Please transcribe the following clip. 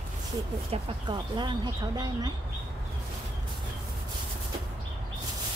ชิอุจะประกอบร่างให้เขาได้ไหม?